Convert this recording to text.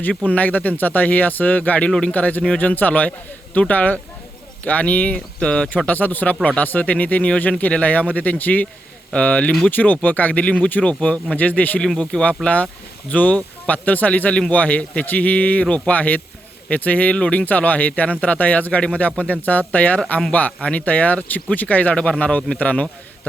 जी पुन्हा एकदा त्यांचं आता हे असं गाडी लोडिंग करायचं नियोजन चालू आहे. तुटाळ आणि छोटासा दुसरा प्लॉट असं त्यांनी ते नियोजन केलेलं आहे. यामध्ये त्यांची लिंबूची रोपं, कागदी लिंबूची रोपं म्हणजेच देशी लिंबू किंवा आपला जो पातळ सालीचा लिंबू आहे त्याची ही रोपं आहेत. याचं हे लोडिंग चालू आहे. त्यानंतर आता याच गाडीमध्ये आपण त्यांचा तयार आंबा आणि तयार चिक्कूची काही झाडं भरणार आहोत मित्रांनो. तर.